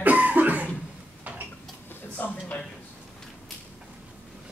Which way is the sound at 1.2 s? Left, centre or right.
Right.